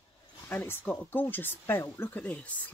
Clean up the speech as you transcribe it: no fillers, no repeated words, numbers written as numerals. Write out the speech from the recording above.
And it's got a gorgeous belt. Look at this.